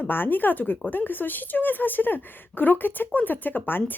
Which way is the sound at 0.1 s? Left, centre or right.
Left.